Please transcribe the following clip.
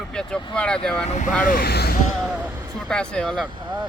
રૂપિયા ચોખવાડા જવાનું ભાડું છૂટા છે અલગ. હા.